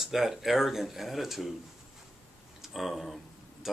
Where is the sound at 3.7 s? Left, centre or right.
Centre.